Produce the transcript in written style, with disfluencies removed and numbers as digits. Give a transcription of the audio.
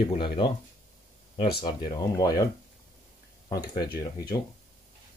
Boules هكذا غير صغار ديروهم moyennes، ها كيف يجوا.